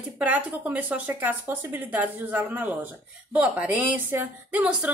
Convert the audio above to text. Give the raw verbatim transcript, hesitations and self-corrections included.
Prático começou a checar as possibilidades de usá-lo na loja. Boa aparência, demonstrando